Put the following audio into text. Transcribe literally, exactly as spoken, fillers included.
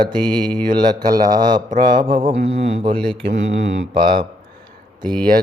భారతీయుల కళా ప్రాభవంబులికింప తీయ.